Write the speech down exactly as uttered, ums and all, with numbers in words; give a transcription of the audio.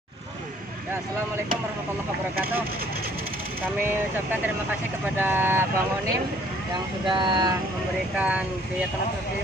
Ya, assalamualaikum warahmatullahi wabarakatuh. Kami ucapkan terima kasih kepada Bang Onim yang sudah memberikan biaya transportasi.